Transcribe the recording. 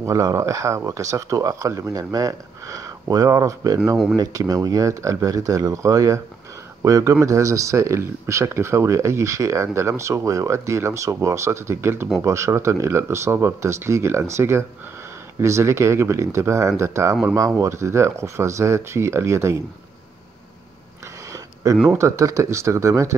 ولا رائحة، وكثافته أقل من الماء، ويعرف بأنه من الكيماويات الباردة للغاية. ويجمد هذا السائل بشكل فوري أي شيء عند لمسه، ويؤدي لمسه بواسطة الجلد مباشرة إلى الإصابة بتثليج الأنسجة، لذلك يجب الانتباه عند التعامل معه وارتداء قفازات في اليدين. النقطة الثالثة استخدامات.